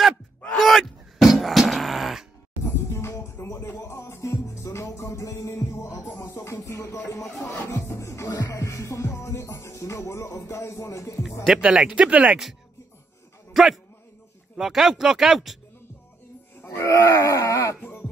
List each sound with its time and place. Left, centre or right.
0.5 s beatboxing: centre
2.6 s music: left
6.6 s music: left
7.2 s speech: centre
7.5 s music: left
11.4 s speech: centre
13.5 s a sound: centre
14.6 s speech: centre
16.6 s music: left